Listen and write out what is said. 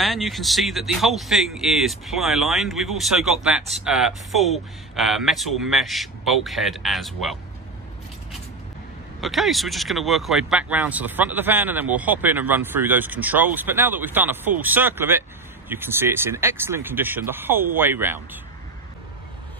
And you can see that the whole thing is ply lined. We've also got that full metal mesh bulkhead as well. Okay, so we're just going to work our way back round to the front of the van and then we'll hop in and run through those controls. But now that we've done a full circle of it, you can see it's in excellent condition the whole way round.